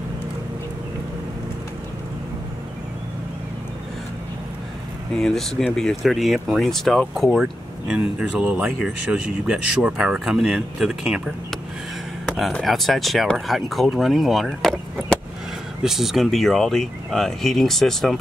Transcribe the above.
And this is going to be your 30 amp marine style cord. And there's a little light here. It shows you you've got shore power coming in to the camper. Outside shower, hot and cold running water. This is going to be your Alde heating system.